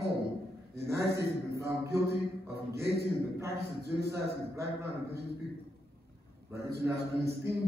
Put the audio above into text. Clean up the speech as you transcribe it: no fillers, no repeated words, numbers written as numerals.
Home, the United States has been found guilty of engaging in the practice of genocide against Black, Brown, and Indigenous people by international and esteemed.